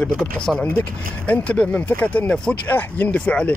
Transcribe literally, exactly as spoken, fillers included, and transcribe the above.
برقبة الحصان عندك، انتبه من فكرة انه فجأة يندفع عليك.